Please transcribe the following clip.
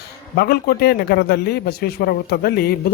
ಬಾಗಲಕೋಟೆ ನಗರದಲ್ಲಿ ಬಸವೇಶ್ವರ ವೃತ್ತದಲ್ಲಿ.